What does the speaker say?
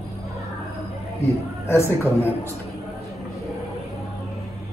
ये ऐसे करना है दोस्तों।